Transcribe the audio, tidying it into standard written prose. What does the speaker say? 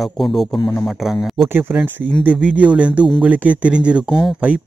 Account open பண்ண மாட்டாங்க. Okay friends, இந்த வீடியோலேருந்து உங்களுக்கே தெரிஞ்சிருக்கும் 5.